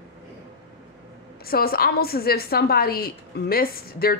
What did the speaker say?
So it's almost as if somebody missed their